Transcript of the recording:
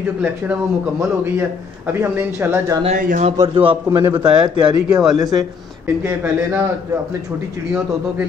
जो कलेक्शन है वो मुकम्मल हो गई है। अभी हमने इंशाल्लाह जाना है यहाँ पर, जो आपको मैंने बताया तैयारी के हवाले से, इनके पहले ना अपने छोटी चिड़ियों तोतों के।